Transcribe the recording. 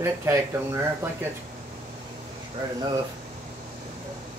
That tacked on there. I think that's straight enough.